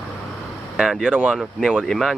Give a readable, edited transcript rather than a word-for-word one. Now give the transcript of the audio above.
And the other one name was Emmanuel.